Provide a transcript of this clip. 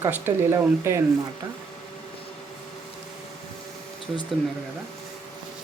కష్టాలు ఇలా ఉంటాయన్నమాట. చూస్తున్నారు కదా.